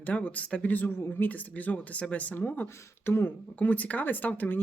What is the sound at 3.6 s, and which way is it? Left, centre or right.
Speech, left.